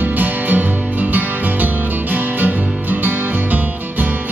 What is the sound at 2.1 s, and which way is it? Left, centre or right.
Music, right.